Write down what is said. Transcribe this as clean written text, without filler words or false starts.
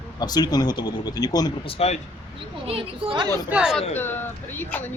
Абсолютно не готова до роботи. Нікого не пропускають? Ні, Нікого не нікого не пускають. От, приїхали.